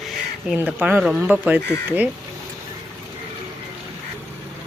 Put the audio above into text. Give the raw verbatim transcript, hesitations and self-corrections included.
இந்த பழம் ரொம்ப பழுத்துட்டு.